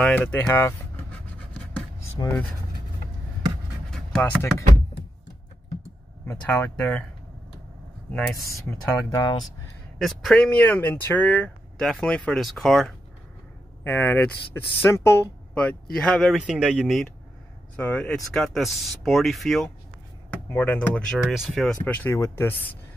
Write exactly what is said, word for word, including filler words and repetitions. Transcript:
That they have. Smooth plastic, metallic there. Nice metallic dials. It's premium interior, definitely for this car. And it's it's simple, but you have everything that you need. So it's got this sporty feel more than the luxurious feel, especially with this.